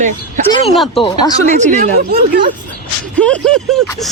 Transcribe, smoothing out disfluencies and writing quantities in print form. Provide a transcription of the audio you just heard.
চিনি না তো, আসলে চিনি না।